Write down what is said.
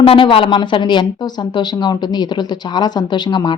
వాళ్ళ మనసు అనేది ఎంతో సంతోషంగా ఉంటుంది. ఇతరులతో చాలా సంతోషంగా.